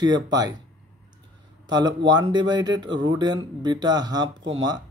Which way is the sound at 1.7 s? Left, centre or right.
Centre.